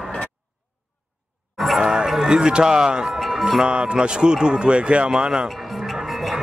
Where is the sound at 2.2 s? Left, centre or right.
Centre.